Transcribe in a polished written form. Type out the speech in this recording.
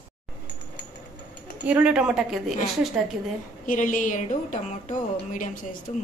ಈರುಳ್ಳಿ ಟೊಮೆಟೊ ಹಾಕಿದ್ದೆ, ಎಷ್ಟೆಷ್ಟು ಹಾಕಿದೆ? ಈರುಳ್ಳಿ 2, ಟೊಮೊಟೊ ಮೀಡಿಯಮ್ ಸೈಜ್ದು.